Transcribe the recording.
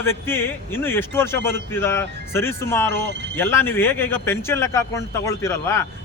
ವ್ಯಕ್ತಿ ಇನ್ನು ಎಷ್ಟು ವರ್ಷ ಬದುಕ್ತಿದ ಸರಿಸುಮಾರು ಎಲ್ಲ ನೀವು ಹೇಗೆ ಈಗ ಪೆನ್ಷನ್ ಲೆಕ್ಕ ಹಾಕೊಂಡು ತಗೊಳ್ತೀರಲ್ವಾ?